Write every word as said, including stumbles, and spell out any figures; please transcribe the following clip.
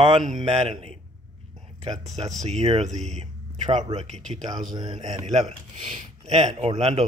Don Mattingly. That's, that's the year of the Trout rookie, two thousand eleven. And Orlando.